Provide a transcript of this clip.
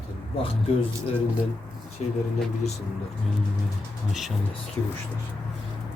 Bak gözlerinden, şeylerinden bilirsin bunlar. Belli belli. Maşallah. Eski kuşlar.